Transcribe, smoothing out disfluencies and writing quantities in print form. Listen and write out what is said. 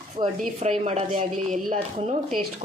Deep fry ಮಾಡೋದೇ ಆಗಲಿ, ಎಲ್ಲದಕ್ಕೂ ಟೇಸ್ಟ್.